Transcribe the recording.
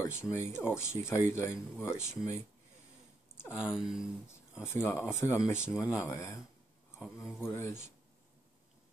Works for me. Oxycodone works for me, and I think I'm missing one out here. I can't remember what it is.